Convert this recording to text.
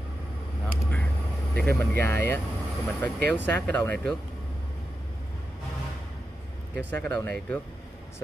Đó. Thì khi mình gài á thì mình phải kéo sát cái đầu này trước, kéo sát cái đầu này trước.